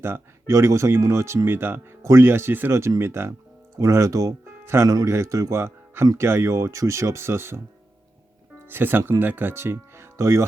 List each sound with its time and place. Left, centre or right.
0.0 s speech: right
8.7 s speech: right